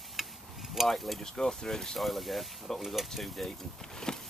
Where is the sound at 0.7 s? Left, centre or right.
Centre.